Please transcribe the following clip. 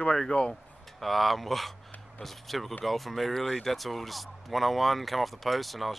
About your goal. Well, it was a typical goal for me, really. Detzel just one-on-one, came off the post, and I was